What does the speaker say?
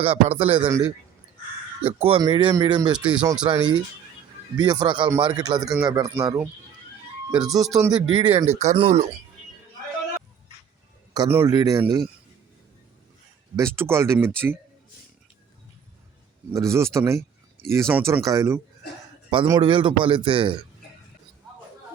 పెడతలేదండి. ఎక్కువ medium medium best ఈ సంవత్సరానికి బిఎఫ్ రకాల మార్కెట్లు అధికంగా పెడుతున్నారు. మీరు చూస్తుంది డీడీ అండి, కర్నూలు డీడీ అండి. బెస్ట్ క్వాలిటీ మిర్చి మీరు చూస్తున్నాయి. ఈ సంవత్సరం కాయలు 13,000 రూపాయలు అయితే.